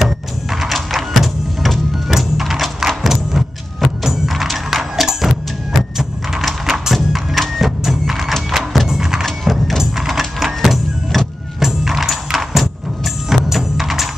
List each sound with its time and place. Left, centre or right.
0.0 s music: centre